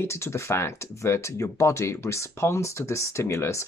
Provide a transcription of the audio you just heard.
To the fact that your body responds to the stimulus.